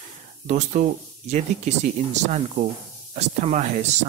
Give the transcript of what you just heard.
दोस्तों, यदि किसी इंसान को अस्थमा है,